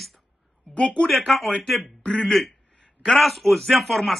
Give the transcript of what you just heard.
Beaucoup de camps ont été brûlés grâce aux informations.